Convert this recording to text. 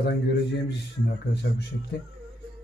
Göreceğimiz için arkadaşlar bu şekli.